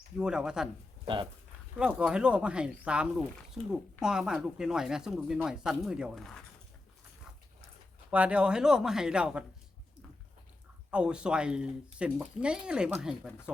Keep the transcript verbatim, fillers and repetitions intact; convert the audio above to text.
อยู่แล้วว่าท่าน ครับ เราก็ให้โลมาให้สามลูกซุ่มลูกห่อมาลูกน้อยๆนะซุ่มลูกน้อยๆสั่นมือเดียวนะ ว่าเดี๋ยวให้โลมาให้แล้วก็ เอาซอยเส้นบักใหญ่เลยมาให้บัด